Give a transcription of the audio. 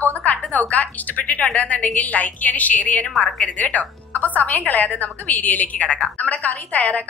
അപ്പൊ ഒന്ന് കണ്ടു നോക്കുക. ഇഷ്ടപ്പെട്ടിട്ടുണ്ടെന്നുണ്ടെങ്കിൽ ലൈക്ക് ചെയ്യാനും ഷെയർ ചെയ്യാനും മറക്കരുത് കേട്ടോ. അപ്പൊ സമയം കളയാതെ നമുക്ക് വീഡിയോയിലേക്ക് കടക്കാം. നമ്മുടെ കറി തയ്യാറാക്കാൻ